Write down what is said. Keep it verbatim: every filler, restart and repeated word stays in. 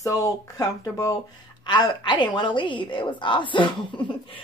So comfortable. I, I didn't want to leave. It was awesome.